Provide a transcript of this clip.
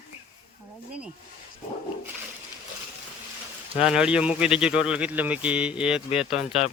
હા, નળીઓ મૂકી દીધી. ટોટલ કેટલી મૂકી? 1, 2, 3, 4.